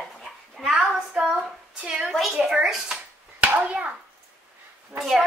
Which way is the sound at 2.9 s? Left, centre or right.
Centre.